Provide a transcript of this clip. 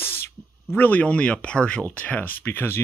It's really only a partial test because, you